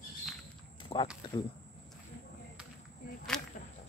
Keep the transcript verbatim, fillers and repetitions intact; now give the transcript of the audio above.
Guácala. Tiene costra.